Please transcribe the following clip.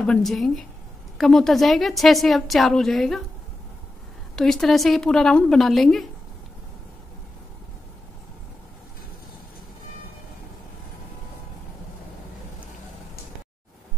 बन जाएंगे, कम होता जाएगा, 6 से अब 4 हो जाएगा। तो इस तरह से ये पूरा राउंड बना लेंगे।